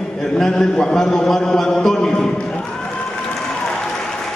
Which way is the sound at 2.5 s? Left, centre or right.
Centre.